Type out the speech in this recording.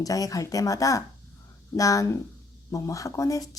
공장에 갈 때마다 난 뭐뭐 하곤 했지.